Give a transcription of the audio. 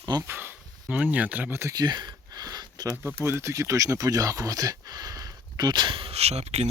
Оп. Ну ні, треба буде таки точно подякувати. Тут шапки.